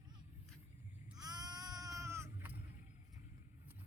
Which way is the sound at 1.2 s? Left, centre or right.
Centre.